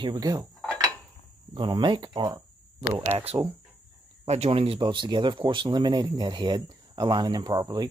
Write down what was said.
Here we go. I'm going to make our little axle by joining these bolts together. Of course, eliminating that head, aligning them properly.